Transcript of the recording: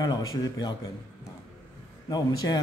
老师不要跟啊。那我们现在。